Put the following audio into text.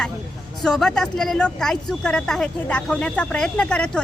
सोबत असलेले लोक काय चूक करत आहेत हे दाखवण्याचा प्रयत्न करत होते.